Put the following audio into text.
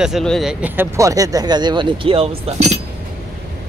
আছে, লয়ে যাই, পরে দেখা যাবে মানে কি অবস্থা।